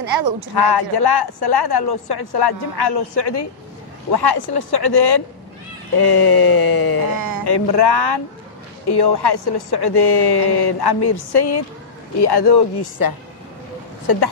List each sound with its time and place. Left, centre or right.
0.0 s speech: right
0.6 s a woman's voice: left
7.2 s speech: right
7.4 s a woman's voice: left
13.0 s speech: left